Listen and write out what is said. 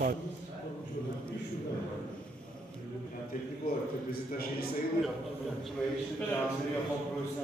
Yani teknik olarak tepesi taşıyıcı sayılıyor. Burayı işte tamiri yapan profesyonel.